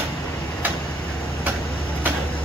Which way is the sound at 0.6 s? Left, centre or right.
Right.